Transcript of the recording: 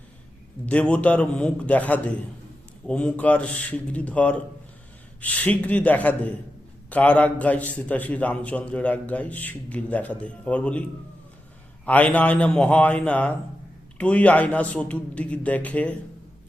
দেবতার মুখ দেখা দে, অমুকার শীঘ্রই ধর, শীঘ্রই দেখা দে। কার আজ্ঞায়? সীতাশ্রী রামচন্দ্রের আজ্ঞায় শিগগির দেখা দে। আবার বলি, আয়না আয়না মহা আয়না, তুই আয়না চতুর্দিকে দেখে।